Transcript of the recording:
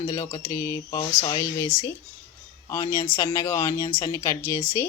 అందులో ఒక 3 పావుస్ ఆయిల్ వేసి ఆనియన్స్ సన్నగా ఆనియన్స్ అన్ని కట్ చేసి.